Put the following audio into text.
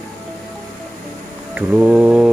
Dulu.